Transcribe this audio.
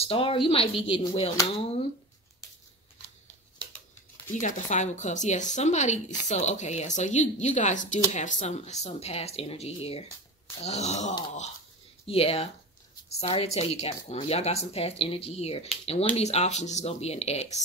Star. You might be getting well known. You got the Five of Cups. Yes, somebody. So, okay, yeah. So you guys do have some past energy here. Oh, yeah. Sorry to tell you, Capricorn. Y'all got some past energy here. And one of these options is going to be an ex.